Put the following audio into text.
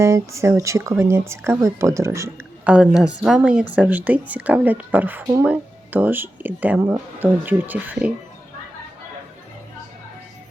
Це очікування цікавої подорожі. Але нас з вами, як завжди, цікавлять парфуми, тож ідемо до Duty Free.